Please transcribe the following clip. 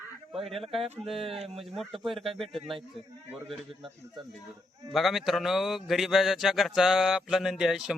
पैऱ्याला काय आपलं म्हणजे मोठं पैर काय भेटत नाही, गोरगरिबीत आपलं चाललंय बरं. बघा मित्रांनो, गरीबाच्या घरचा आपला नंदी आहे.